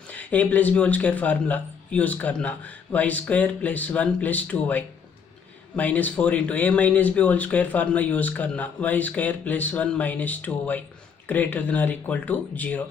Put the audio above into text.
A plus B whole square formula use करना, y square plus 1 plus 2y minus 4 into a minus b whole square formula use करना, y square plus 1 minus 2y greater than or equal to 0।